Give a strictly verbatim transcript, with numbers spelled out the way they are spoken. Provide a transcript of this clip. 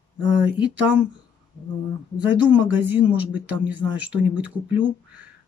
И там зайду в магазин, может быть, там, не знаю, что-нибудь куплю.